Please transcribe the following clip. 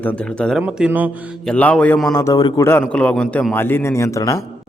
ಅಂತ ಹೇಳ್ತಾ ಇದ್ದಾರೆ. ಮತ್ತು ಇನ್ನು ಎಲ್ಲ ವಯೋಮಾನದವರಿಗೂ ಕೂಡ ಅನುಕೂಲವಾಗುವಂತೆ ಮಾಲಿನ್ಯ ನಿಯಂತ್ರಣ.